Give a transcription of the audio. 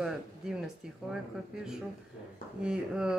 Divne stihove koje pišu i